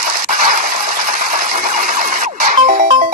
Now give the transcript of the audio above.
(no speech)